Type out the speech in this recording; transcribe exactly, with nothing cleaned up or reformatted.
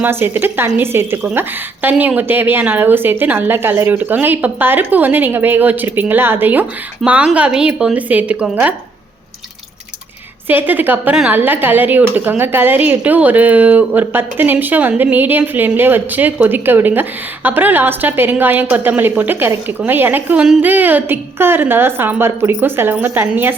சேர்த்துட்டு தண்ணி சேர்த்துக்கோங்க. தண்ணி உங்கள் தேவையான அளவு சேர்த்து நல்லா கிளறி விட்டுக்கோங்க. இப்போ பருப்பு வந்து நீங்கள் வேக வச்சுருப்பீங்களா, அதையும் மாங்காவையும் இப்போ வந்து சேர்த்துக்கோங்க. சேர்த்ததுக்கப்புறம் நல்லா கிளறி விட்டுக்கோங்க. கிளறி விட்டு ஒரு ஒரு பத்து நிமிஷம் வந்து மீடியம் ஃப்ளேம்லேயே வச்சு கொதிக்க விடுங்க. அப்புறம் லாஸ்ட்டாக பெருங்காயம், கொத்தமல்லி போட்டு கிறக்கிக்கோங்க. எனக்கு வந்து திக்காக இருந்தால் தான் சாம்பார் பிடிக்கும். சிலவங்க தண்ணியாக.